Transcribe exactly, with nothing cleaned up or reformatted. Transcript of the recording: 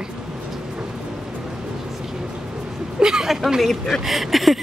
I don't need it.